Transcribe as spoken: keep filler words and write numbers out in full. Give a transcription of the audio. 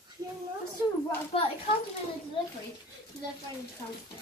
That's so rough, but it can't have been a delivery because their friend comes.